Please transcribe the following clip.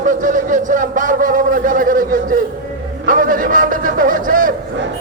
আমরা চলে গিয়েছিলাম, বারবার আমরা কারাগারে গিয়েছি, আমাদের রিমান্ডে যেতে হয়েছে।